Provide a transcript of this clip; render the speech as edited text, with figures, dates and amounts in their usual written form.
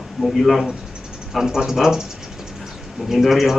Menghilang tanpa sebab, menghindari.